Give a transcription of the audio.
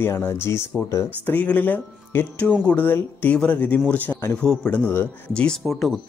ആണ് G spot. സ്ത്രീകളിൽ ഏറ്റവും കൂടുതൽ തീവ്ര രതിമൂർച്ച അനുഭവപ്പെടുന്നത് ജി സ്പോട്ട്.